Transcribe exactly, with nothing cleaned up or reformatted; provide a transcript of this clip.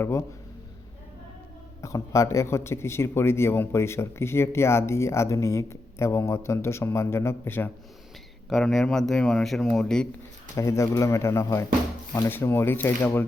পারবো। এখন পার্ট এক হচ্ছে কৃষির পরিধি এবং পরিসর। কৃষি একটি আদি আধুনিক এবং অত্যন্ত সম্মানজনক পেশা, কারণ এর মাধ্যমে মানুষের মৌলিক চাহিদাগুলো মেটানো হয়। মানুষের মৌলিক চাহিদা বলতে।